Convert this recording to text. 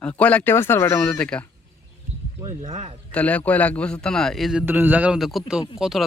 কয় লাখ টাকা বেচতে পারবে এটার মধ্যে থেকে? কয় লাখ? তাহলে কয় লাখ বেচতে না? এই যে ধরুন জায়গার মধ্যে কতটা।